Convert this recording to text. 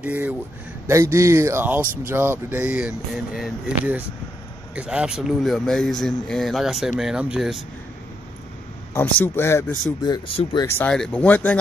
They did an awesome job today, and it's absolutely amazing. And like I said, man, I'm super happy, super, super excited. But one thing